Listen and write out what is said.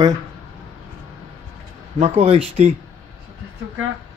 מה קורה אשתי? שותה סוכר.